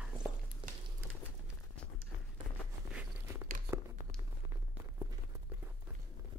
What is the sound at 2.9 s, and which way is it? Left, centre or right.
Walk, centre.